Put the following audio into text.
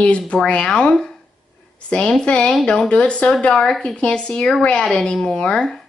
Use brown. Same thing, don't do it so dark you can't see your rat anymore.